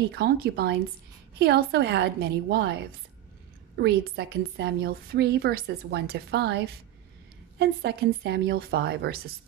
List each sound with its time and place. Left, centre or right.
0.1 s a woman's voice: right